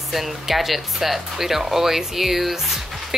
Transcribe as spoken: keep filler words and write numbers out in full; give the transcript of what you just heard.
And gadgets that we don't always use.